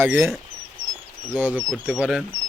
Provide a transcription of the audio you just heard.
আগে যোগাযোগ করতে পারেন।